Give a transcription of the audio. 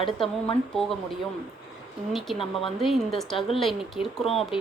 அடுத்த மூமெண்ட் போக முடியும். இன்றைக்கி நம்ம வந்து இந்த ஸ்ட்ரகிளில் இன்றைக்கி இருக்கிறோம்.